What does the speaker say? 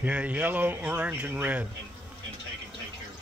Yeah, yellow, orange, and red. And take care of.